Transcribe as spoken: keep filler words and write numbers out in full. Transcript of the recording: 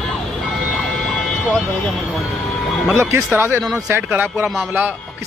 इसको हाथ। मतलब किस तरह से इन्होंने सेट करा पूरा मामला, किस।